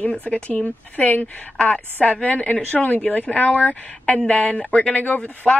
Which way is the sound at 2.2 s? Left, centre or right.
Left.